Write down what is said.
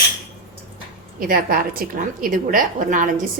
இதை இப்போ அரைச்சிக்கலாம். இது கூட ஒரு 4-5.